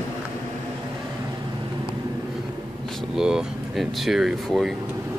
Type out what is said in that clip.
It's a little interior for you.